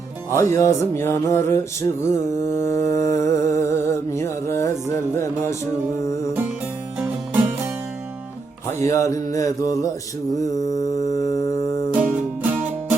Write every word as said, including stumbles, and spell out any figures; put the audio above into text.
Ayazım yanar ışığım, yar ezelden aşığım. Hayalinle dolaşığım.